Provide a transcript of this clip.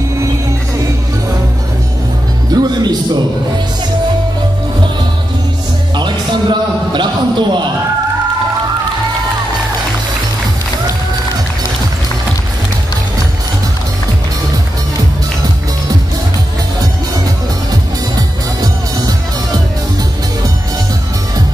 Druhé místo. Alexandra Rapantová.